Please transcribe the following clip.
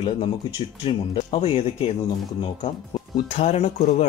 നമുക്ക് ചുറ്റിനുമുണ്ട്. അവ ഏതൊക്കെയെന്ന് നമുക്ക് നോക്കാം. ഉദ്ധാരണക്കുറവ്.